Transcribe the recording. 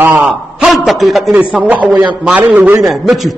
Hal daqiiqad inaysan waxa weeyaan maalin la weynaa ma jirto.